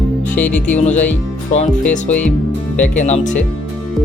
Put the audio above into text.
সেই রীতি অনুযায়ী front face হয়েই ব্যাকে নামছে।